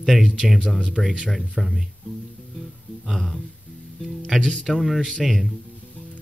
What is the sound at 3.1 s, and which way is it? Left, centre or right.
Speech, centre.